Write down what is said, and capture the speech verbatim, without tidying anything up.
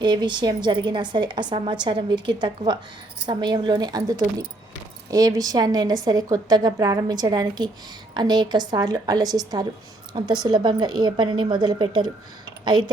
ఏ విషయం జరిగినా సరే ఆ సమాచారం వీరికి తక్కువ సమయంలోనే అందుతుంది. ఏ విషయాన్నైనా సరే కొత్తగా ప్రారంభించడానికి అనేక సార్లు ఆలోచిస్తారు. అంత సులభంగా ఏ పనిని మొదలుపెట్టరు. అయితే.